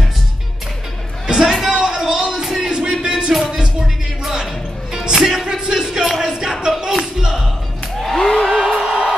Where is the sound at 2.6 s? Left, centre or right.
Centre.